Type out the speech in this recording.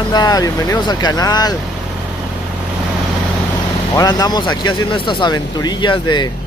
Onda? Bienvenidos al canal. Ahora andamos aquí haciendo estas aventurillas de